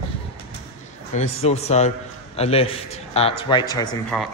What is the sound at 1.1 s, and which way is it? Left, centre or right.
A man's voice, centre.